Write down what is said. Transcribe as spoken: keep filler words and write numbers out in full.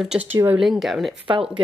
Just Duolingo, and it felt good.